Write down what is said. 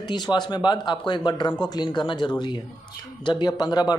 30 wash में बाद आपको एक बार ड्रम को क्लीन करना ज़रूरी है। जब भी आप 15 बार।